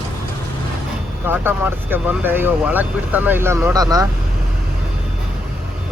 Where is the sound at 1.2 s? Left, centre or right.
Centre.